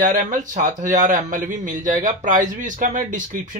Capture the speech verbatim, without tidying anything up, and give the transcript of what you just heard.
M L, सात हजार M L भी मिल जाएगा। प्राइस भी इसका मैं डिस्क्रिप्शन।